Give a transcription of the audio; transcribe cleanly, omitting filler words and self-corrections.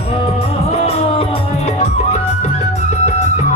হয়।